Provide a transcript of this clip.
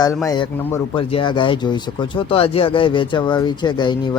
હાલમાં એક નંબર ઉપર જે આ ગાય જોઈ શકો છો, તો આજે આ ગાય વેચાવા આવી છે. ગાયની.